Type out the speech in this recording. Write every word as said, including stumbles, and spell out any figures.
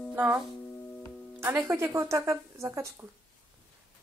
No. A nechoď jako takhle za kačku.